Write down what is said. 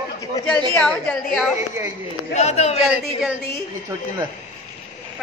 जल्दी आओ, जल्दी आओ, जल्दी जल्दी। ये छोटी ना।